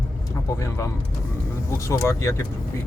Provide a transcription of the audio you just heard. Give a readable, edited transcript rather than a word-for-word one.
Opowiem Wam w dwóch słowach, jakie